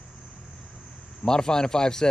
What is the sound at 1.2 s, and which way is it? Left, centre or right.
Speech, left.